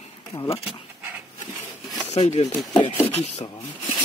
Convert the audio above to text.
เอาละ ไส้เดือนตัวเกียร์ตัวที่สอง